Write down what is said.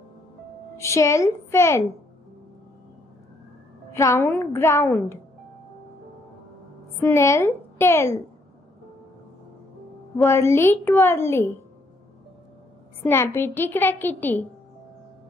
Shell fell. Round ground. Snail tail. Whirly twirly. Snappity crackety.